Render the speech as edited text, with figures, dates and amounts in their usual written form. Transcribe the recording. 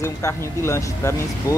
Um carrinho de lanche para minha esposa.